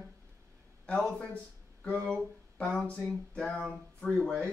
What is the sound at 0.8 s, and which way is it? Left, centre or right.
Speech, centre.